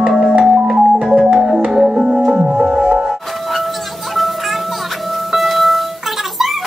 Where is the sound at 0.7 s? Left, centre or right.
Centre.